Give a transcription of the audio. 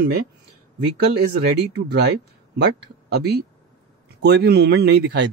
में vehicle is ready to drive, but अभी कोई भी मूवमेंट नहीं दिखाई।